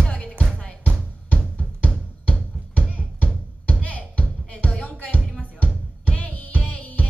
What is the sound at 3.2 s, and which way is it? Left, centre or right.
Music, left.